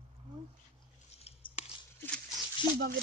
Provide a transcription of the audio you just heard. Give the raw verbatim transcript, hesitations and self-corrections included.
Hier.